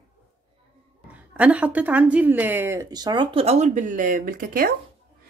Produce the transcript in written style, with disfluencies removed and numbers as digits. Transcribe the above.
أنا حطيت عندي شربته الأول بالكاكاو.